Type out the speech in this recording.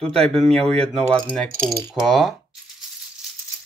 Tutaj bym miał jedno ładne kółko.